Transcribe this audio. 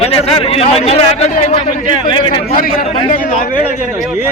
Sir, ಇಲ್ಲಿ ಮಂಜೂರು ಆಗೋದಕ್ಕಿಂತ ಮುಂಚೆ. ನಾವ್ ಹೇಳೋದೇನು?